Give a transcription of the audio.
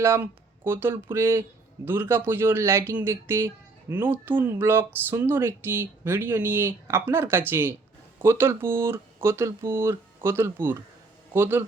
এলাম কোতুলপুরে দুর্গাপুজোর লাইটিং দেখতে। নতুন ব্লগ, সুন্দর একটি ভিডিও নিয়ে আপনার কাছে। কোতুলপুর, কোতুলপুর, কোতুলপুর, কোতল।